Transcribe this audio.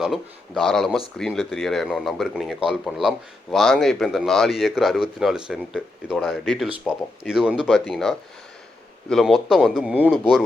இருந்தாலும் தாராளமாக ஸ்க்ரீனில் தெரியிற என்னோட நம்பருக்கு நீங்கள் கால் பண்ணலாம். வாங்க, இப்போ இந்த 4 ஏக்கர் 64 சென்ட் இதோட டீட்டெயில்ஸ் பார்ப்போம். இது வந்து பார்த்தீங்கன்னா இதில் மொத்தம் வந்து 3 போர்.